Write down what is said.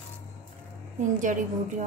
इन जड़ी बूटियों।